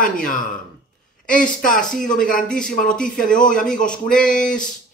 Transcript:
Esta ha sido mi grandísima noticia de hoy, amigos culés.